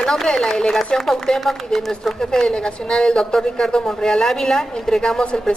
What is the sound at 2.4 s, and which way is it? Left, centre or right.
A woman's voice, left.